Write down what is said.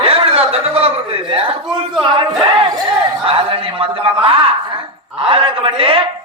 ఏమిటిరా దొడ్డబల్లాపురం ఇది? ఆరోగ్యం అంటే. ఆరోగ్యం అంటే.